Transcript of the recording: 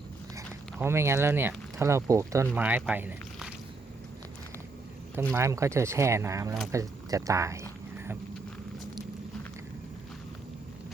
เพราะไม่งั้นแล้วเนี่ย ถ้าเราปลูกต้นไม้ไปเนี่ย ต้นไม้มันก็จะแช่น้ำแล้วมันก็จะตายนะครับ